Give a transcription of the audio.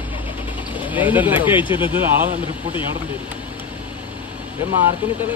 नहीं निकालो। എന്തൊക്കെ അയച്ചിരുന്നത്? നാളെ റിപ്പോർട്ട് ചെയ്യാൻ വരും. मार्क निकले।